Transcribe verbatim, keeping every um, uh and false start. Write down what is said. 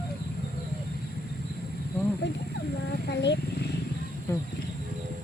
Oh. Pwede ka mapalit. Hmm.